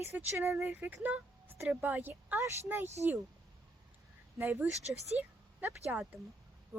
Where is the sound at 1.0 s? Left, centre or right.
Centre.